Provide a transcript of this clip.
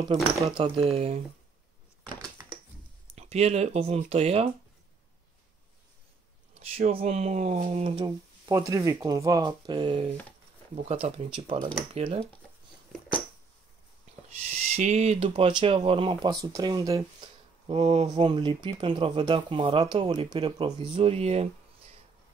Pe bucata de piele o vom tăia și o vom potrivi cumva pe bucata principală de piele. Și după aceea va urma pasul 3, unde vom lipi pentru a vedea cum arată, o lipire provizorie.